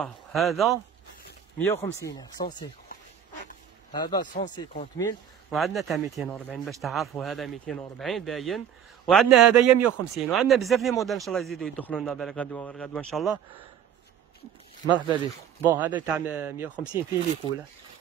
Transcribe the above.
هذا 150 150، هذا 150 mille. وعندنا تاع 240 باش تعرفوا، هذا 240 باين، وعندنا هذايا 150، وعندنا بزاف les modèles ان شاء الله يزيدوا يدخلوا لنا بالك غدوه غير غدوه ان شاء الله. مرحبا بكم. Bon، هذا تاع 150 فيه les couleurs.